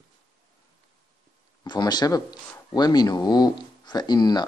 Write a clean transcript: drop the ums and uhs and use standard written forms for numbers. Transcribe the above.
مفهوم الشباب؟ ومنه فإن.